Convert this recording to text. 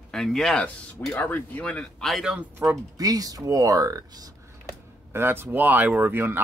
And yes, we are reviewing an item from Beast Wars. And that's why we're reviewing an